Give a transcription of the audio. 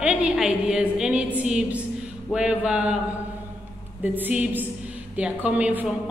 Any ideas, any tips, wherever the tips they are coming from.